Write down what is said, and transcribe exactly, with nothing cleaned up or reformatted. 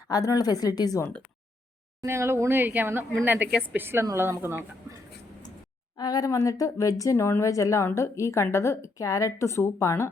അതിനുള്ള ഫെസിലിറ്റീസും ഉണ്ട്. ഞങ്ങൾ ഊണ് കഴിക്കാൻ വന്ന് മുന്നേ എന്തൊക്കെയാണ് സ്പെഷ്യൽ എന്നുള്ളത് നമുക്ക് നോക്കാം. ആഹാരം വന്നിട്ട് veg, non veg എല്ലാം ഉണ്ട്. ഈ കണ്ടത് ക്യാരറ്റ് സൂപ്പാണ്.